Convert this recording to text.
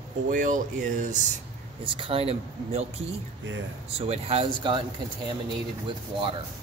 Oil is kind of milky. Yeah. So it has gotten contaminated with water.